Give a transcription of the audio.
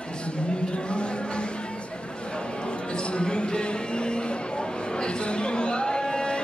It's a new dawn. It's a new day. It's a new life.